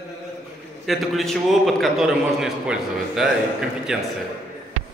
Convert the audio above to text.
Это ключевой опыт, который можно использовать, да, и компетенции.